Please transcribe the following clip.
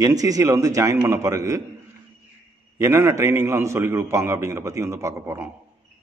என்சிசியில் வந்து ஜாயின் பண்ண பிறகு என்னென்ன ட்ரைனிங்லாம் வந்து சொல்லிக் கொடுப்பாங்க அப்படிங்கிற பற்றி வந்து பார்க்க போகிறோம்.